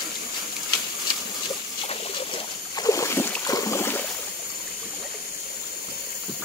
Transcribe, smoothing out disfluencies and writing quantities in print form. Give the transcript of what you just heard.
(no speech)